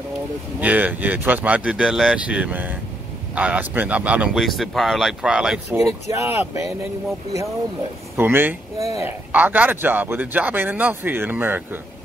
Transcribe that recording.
All this money. Yeah. Trust me, I did that last year, man. I done wasted probably like four. Get a job, man. Then you won't be homeless. For me? Yeah. I got a job, but the job ain't enough here in America.